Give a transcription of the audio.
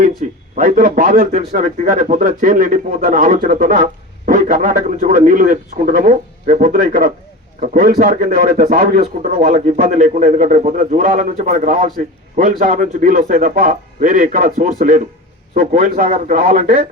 గురించి రైతుల బాధలు తెలిసిన వ్యక్తిగా రేపు పొద్దున చేనులు ఎండిపోద్దన్న ఆలోచనతోన పోయి కర్ణాటక నుంచి కూడా నీళ్లు తెప్పించుకుంటున్నాము. రేపు పొద్దున ఇక్కడ కోయిల్ సాగర్ కింద ఎవరైతే సాగు చేసుకుంటారో వాళ్ళకి ఇబ్బంది లేకుండా, ఎందుకంటే రేపు పొద్దున జూరాల నుంచి మనకు రావాల్సి కోయిల్ సాగర్ నుంచి నీళ్లు వస్తాయి తప్ప వేరే ఎక్కడ సోర్స్ లేదు. సో కోయిల్ సాగర్కి రావాలంటే